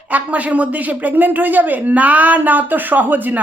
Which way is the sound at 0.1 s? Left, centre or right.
Right.